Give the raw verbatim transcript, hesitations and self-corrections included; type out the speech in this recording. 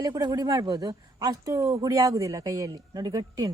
ಅಲ್ಲಿ ಕೂಡ ಹುಡಿ ಮಾಡ್ಬೋದು, ಅಷ್ಟು ಹುಡಿ ಆಗುದಿಲ್ಲ ಕೈಯಲ್ಲಿ. ನೋಡಿ, ಗಟ್ಟಿ ಉಂಟು.